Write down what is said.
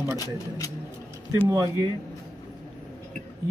ಮಾಡ್ತಾ ಇದ್ದೇನೆ. ಅಂತಿಮವಾಗಿ.